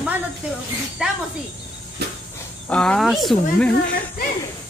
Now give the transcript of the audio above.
Mano, te invitamos, sí. Ah, su Voy a entrar a ver tele.